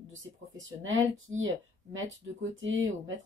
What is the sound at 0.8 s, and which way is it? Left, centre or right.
Speech, right.